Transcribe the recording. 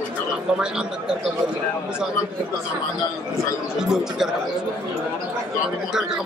Ba may ànd ak Garga Mbossé, Moussa Dioum di ñëw ci Garga Mbossé. Bu Garga am.